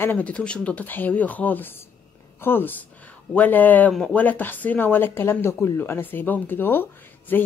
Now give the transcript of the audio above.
أنا ما اديتهمش مضادات حيوية خالص خالص، ولا تحصينه ولا الكلام ده كله، أنا سايباهم كده اهو زي.